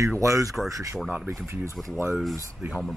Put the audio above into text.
Lowe's grocery store, not to be confused with Lowe's, the home